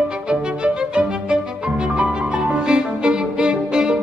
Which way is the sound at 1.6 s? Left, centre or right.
Right.